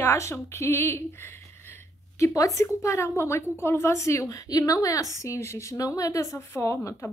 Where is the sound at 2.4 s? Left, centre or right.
Left.